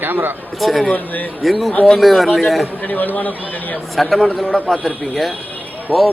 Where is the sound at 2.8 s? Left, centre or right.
Left.